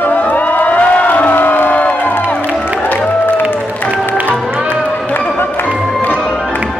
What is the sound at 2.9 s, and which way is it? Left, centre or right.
Music, left.